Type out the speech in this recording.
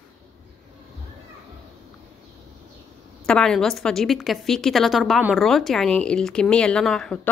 طبعا الوصفة دي بتكفيكي 3-4 مرات، يعني الكمية اللي أنا هحطها.